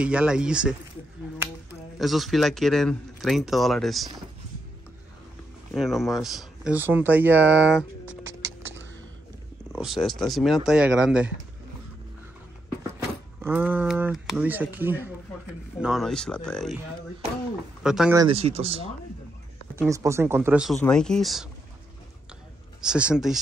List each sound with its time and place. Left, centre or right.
0.0 s a man's voice: centre
2.0 s a man's voice: centre
5.7 s a man's voice: centre
9.7 s a man's voice: centre
13.4 s a man's voice: centre
17.8 s speech: centre
19.7 s a man's voice: centre
22.8 s a man's voice: centre